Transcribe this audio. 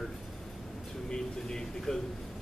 To meet the need, because